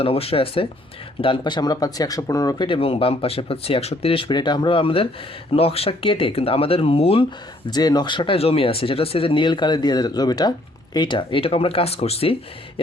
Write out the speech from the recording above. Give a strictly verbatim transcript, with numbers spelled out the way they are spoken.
অবশ্যই আছে। ডান পাশে আমরা পাচ্ছি একশো পনেরো ফিট এবং বাম পাশে পাচ্ছি একশো তিরিশ ফিট। এটা আমরা আমাদের নকশা কেটে, কিন্তু আমাদের মূল যে নকশাটায় জমি আছে সেটা হচ্ছে যে নীল কালি দিয়ে জমিটা, এইটা এইটাকে আমরা কাজ করছি।